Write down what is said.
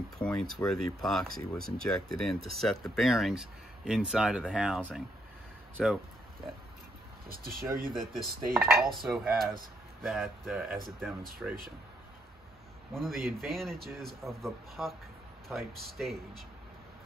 Points where the epoxy was injected in to set the bearings inside of the housing. So just to show you that this stage also has that as a demonstration. One of the advantages of the puck type stage